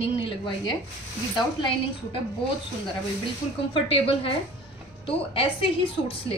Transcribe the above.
नहीं लगवाई है, without lining suit है, बहुत सुंदर है भाई, बिल्कुल कंफर्टेबल है। तो ऐसे ही सूट्स ले।